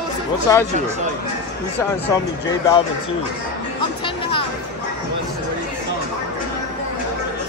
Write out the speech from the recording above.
What size are you? He's trying to sell me J Balvin twos. I'm 10.5. What are you selling?